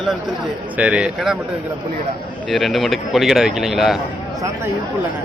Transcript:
எல்லாம் வித்துருச்சு. சரி. கிடா மட்டும் வைக்கல, புளிக்கடா. இது ரெண்டு மட்டும் பொலிக்கடை வைக்கலைங்களா? சந்தை இருப்பு இல்லைங்க.